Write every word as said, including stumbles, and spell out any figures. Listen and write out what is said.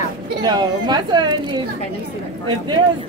No, my son, if, Okay, let me see that card. if there's